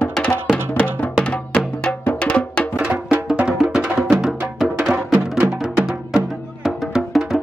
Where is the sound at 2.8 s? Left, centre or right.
Centre.